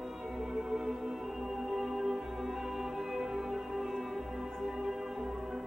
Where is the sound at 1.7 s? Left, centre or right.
Centre.